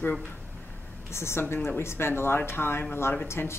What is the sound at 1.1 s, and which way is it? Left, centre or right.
A woman's voice, left.